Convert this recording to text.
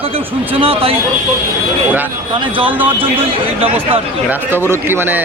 কেউ শুনছে না, তাই কানে জল দেওয়ার জন্য এই ব্যবস্থা আর কি। রাস্তা অবরোধ কি মানে?